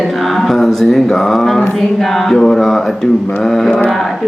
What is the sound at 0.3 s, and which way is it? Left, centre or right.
Music, centre.